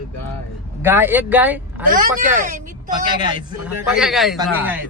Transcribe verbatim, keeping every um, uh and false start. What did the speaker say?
गाय, एक गाय आणि पक्या. पक्या गाय. पक्या गाय. पक्या गाय.